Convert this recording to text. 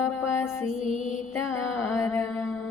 Bapa Sitaram.